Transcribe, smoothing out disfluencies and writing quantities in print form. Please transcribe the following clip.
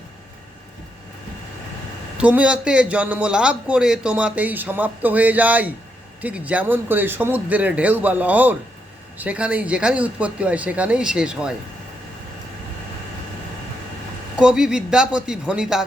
তোমাতে জন্মলাভ করে তোমাতেই সমাপ্ত হয়ে যায়, ঠিক যেমন করে সমুদ্রের ঢেউ বা লহর সেখানেই যেখানেই উৎপত্তি হয় সেখানেই শেষ হয়। কবি বিদ্যাপতি ভনিতা।